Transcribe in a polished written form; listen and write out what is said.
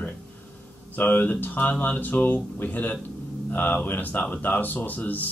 So the Timeliner tool, we hit it. We're going to start with data sources.